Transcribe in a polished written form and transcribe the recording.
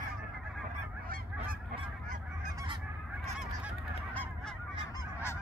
(no speech)